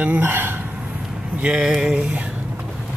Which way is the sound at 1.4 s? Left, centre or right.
Centre.